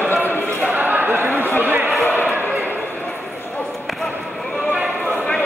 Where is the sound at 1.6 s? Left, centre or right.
Right.